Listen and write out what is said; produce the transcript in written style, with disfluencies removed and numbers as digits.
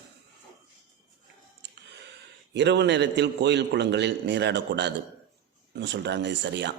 இரவு நேரத்தில் கோயில் குளங்களில் நீராடக்கூடாதுன்னு சொல்கிறாங்க, இது சரியா?